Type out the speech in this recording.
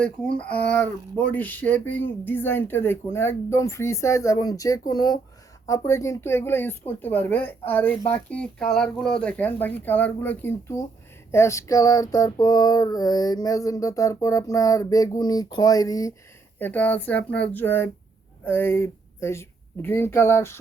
দেখুন আর body shaping ডিজাইনটা দেখুন, একদম ফ্রি সাইজ এবং যে কোনো আপুরে কিন্তু এগুলো ইউজ করতে পারবে। আর এই বাকি কালারগুলো দেখেন, বাকি কালারগুলো কিন্তু অ্যাশ কালার, তারপর ম্যাজেন্ডা, তারপর আপনার বেগুনি, খয়েরি, এটা আছে আপনার এই গ্রিন কালার।